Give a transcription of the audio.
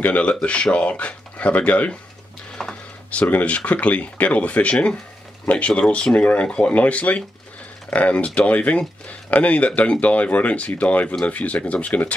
Going to let the shark have a go. So we're going to just quickly get all the fish in, make sure they're all swimming around quite nicely and diving. And any that don't dive or I don't see dive within a few seconds, I'm just going to